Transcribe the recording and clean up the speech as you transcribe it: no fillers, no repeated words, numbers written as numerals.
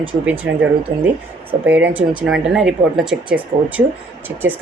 చూపించడం జరుగుతుంది. So paid అని చూపించిన వెంటనే రిపోర్ట్లో చెక్ చేసుకోవచ్చు. చెక్.